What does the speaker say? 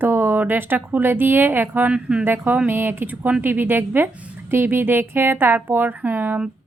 তো ড্রেসটা খুলে দিয়ে এখন দেখো মেয়ে কিছুক্ষণ টিভি দেখবে। টিভি দেখে তারপর।